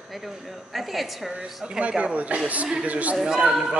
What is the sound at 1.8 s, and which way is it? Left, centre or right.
Speech, right.